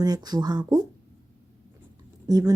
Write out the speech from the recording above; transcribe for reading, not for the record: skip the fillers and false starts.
9하고 2분의